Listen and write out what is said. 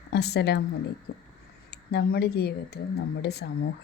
അസ്സലാമു അലൈക്കും. നമ്മുടെ ജീവിതത്തിലും നമ്മുടെ സമൂഹത്തിലും.